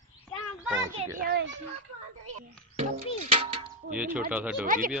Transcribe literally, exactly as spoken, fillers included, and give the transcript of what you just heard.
पहुंच गया। ये छोटा सा डॉगी भी।